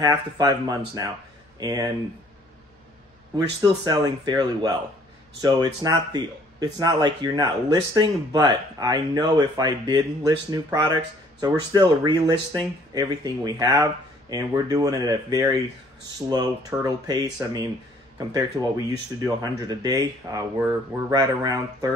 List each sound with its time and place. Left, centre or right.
0.0 s speech: centre
3.3 s speech: centre